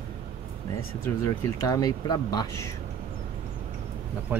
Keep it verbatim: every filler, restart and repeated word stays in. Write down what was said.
Né? Esse retrovisor aqui ele tá meio pra baixo. Dá pra